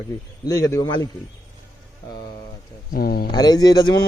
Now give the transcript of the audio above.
কি লিখে দিব মালিকই। আর এই যে এটা যেমন।